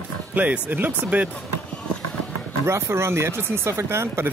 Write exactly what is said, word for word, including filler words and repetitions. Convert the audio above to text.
place. It looks a bit rough around the edges and stuff like that, but it